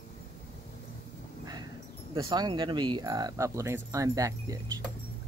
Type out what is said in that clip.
The song I'm gonna be uploading is I'm Back Bitch.